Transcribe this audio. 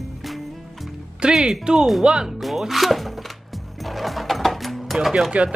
3, 2, 1, go shoot. Oke.